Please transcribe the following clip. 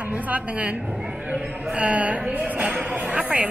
Salad dengan salad apa ya?